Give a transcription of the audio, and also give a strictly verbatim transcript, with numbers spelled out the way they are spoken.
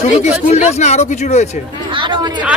শুধু কি school dress না আরো কিছু রয়েছে?